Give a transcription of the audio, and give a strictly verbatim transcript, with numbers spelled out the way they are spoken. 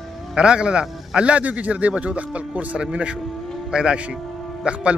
راغله ده. الله دې وکړي چې د دې بچو د خپل کور سره مینه شو پیدا شي، د خپل.